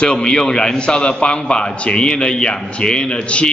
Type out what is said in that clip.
所以我们用燃烧的方法检验了氧，检验了氢。